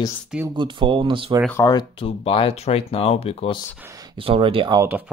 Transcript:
It's still good phone. It's very hard to buy it right now because it's already out of